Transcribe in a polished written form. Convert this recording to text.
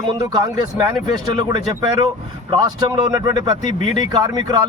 ముందు కాంగ్రెస్ మేనిఫెస్టోలో కూడా చెప్పారు, రాష్ట్రంలో ఉన్నటువంటి ప్రతి బీడీ కార్మికురాలు.